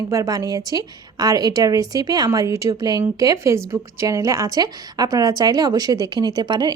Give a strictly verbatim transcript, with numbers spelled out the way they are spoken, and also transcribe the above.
একবার বানিয়েছি। আর এটার রেসিপি আমার ইউটিউব লিঙ্কে, ফেসবুক চ্যানেলে আছে, আপনারা চাইলে অবশ্যই দেখে নিতে পারেন।